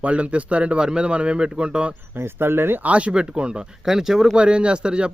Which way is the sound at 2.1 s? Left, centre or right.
Right.